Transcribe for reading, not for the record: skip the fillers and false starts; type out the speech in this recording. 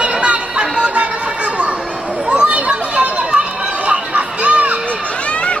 サポーターの諸君も応援の気合が足りないでありますね。